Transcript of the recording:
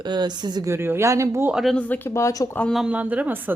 sizi görüyor. Yani bu aranızdaki bağı çok anlamlandıramasa